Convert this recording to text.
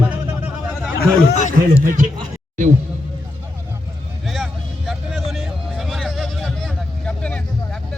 Hello hello. देऊ.